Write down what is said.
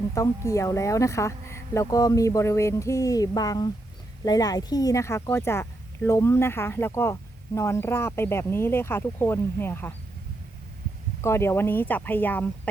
ต้องเกี่ยวแล้วนะคะ แล้วก็มีบริเวณที่บางหลาย ๆ ที่นะคะ ก็จะล้มนะคะ แล้วก็นอนราบไปแบบนี้เลยค่ะ ทุกคนเนี่ยค่ะ ก็เดี๋ยววันนี้จะพยายามไป